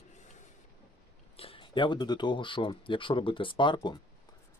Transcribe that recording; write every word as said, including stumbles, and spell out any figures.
Я веду до того, що якщо робити спарку,